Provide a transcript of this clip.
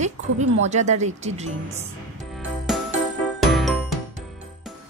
খুবই মজাদার একটি ড্রিঙ্কস।